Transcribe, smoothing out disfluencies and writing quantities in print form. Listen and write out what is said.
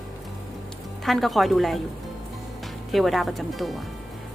ท่านก็คอยดูแลอยู่ เทวดาประจำตัว